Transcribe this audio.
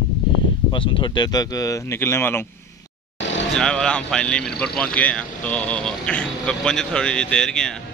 बस मैं थोड़ी देर तक निकलने वाला हूँ। जनाब वाला हम फाइनली मीरपुर पहुँच गए हैं। तो कब पहुँचे थोड़ी देर के हैं।